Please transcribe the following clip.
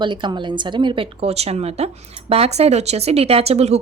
కమ్మలైనా సరే మీరు పెట్టుకోవచ్చు అనమాట. బ్యాక్ సైడ్ వచ్చేసి డిటాచబుల్ హుక్.